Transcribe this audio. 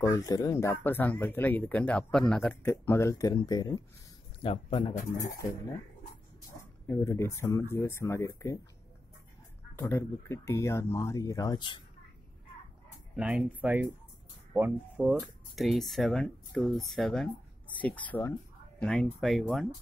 கோவில் தெரு. இந்த அப்பர் சாமி கோயில் தெருவில் இதுக்கு வந்து அப்பர் நகர் முதல் தெருன்னு பேர். இந்த அப்பர் நகர் முதல் தெருவில் இவருடைய ஜீவ சமாதி இருக்குது. தொடர்புக்கு TR Mariraj 9514372761 951.